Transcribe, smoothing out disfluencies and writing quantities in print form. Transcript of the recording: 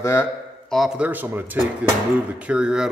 That off of there, so I'm going to take and move the carrier out.